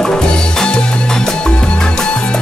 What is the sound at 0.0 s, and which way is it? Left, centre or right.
Music, centre.